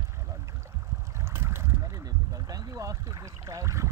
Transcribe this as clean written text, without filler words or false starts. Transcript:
Very difficult. And you asked to describe.